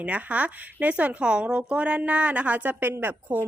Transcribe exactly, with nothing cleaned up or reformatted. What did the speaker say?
นะคะ ในส่วนของโลโก้ด้านหน้านะคะ จะเป็นแบบโคม